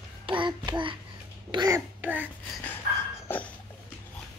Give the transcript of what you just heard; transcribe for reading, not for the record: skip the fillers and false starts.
Papa, Papa.